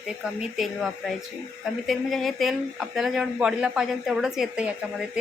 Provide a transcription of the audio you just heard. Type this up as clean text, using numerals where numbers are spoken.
ते कमी तेल वापरायची. कमी तेल म्हणजे हे तेल आपल्याला जेवढं बॉडीला पाहिजे तेवढंच येतं याच्यामध्ये. ते.